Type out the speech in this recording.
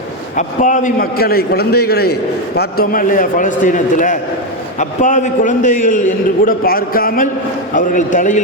அப்பாவி மக்களை, குழந்தைகளை பார்த்தோமா இல்லையா? பலஸ்தீனத்தில் அப்பாவி குழந்தைகள் என்று கூட பார்க்காமல் அவர்கள் தலையில்.